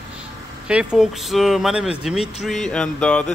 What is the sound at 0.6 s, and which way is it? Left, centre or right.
Speech, centre.